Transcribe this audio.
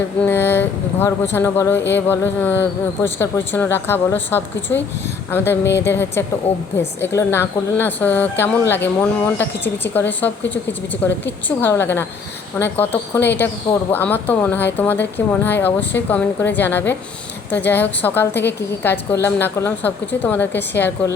ঘর গোছানো বলো, এ বলো, পরিষ্কার পরিচ্ছন্ন রাখা বলো, সব কিছুই আমাদের মেয়েদের হচ্ছে একটা অভ্যেস। এগুলো না করলে না কেমন লাগে, মনটা খিচিবিচি করে, সব কিছু খিচিবিচি করে, কিচ্ছু ভালো লাগে না। মানে কতক্ষণে এটা করব, আমার তো মনে হয়, তোমাদের কি মনে হয় অবশ্যই কমেন্ট করে জানাবে। তো যাই হোক, সকাল থেকে কী কী কাজ করলাম না করলাম সব কিছু তোমাদেরকে শেয়ার করলাম।